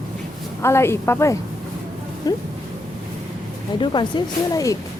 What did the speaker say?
อะไรอีกปั๊บเอ้ย หึ ไหนดูก่อนซิซื้ออะไรอีก